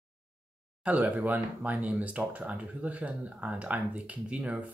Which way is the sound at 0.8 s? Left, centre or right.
Right.